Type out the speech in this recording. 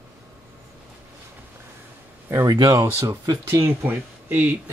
There we go. So 15.8.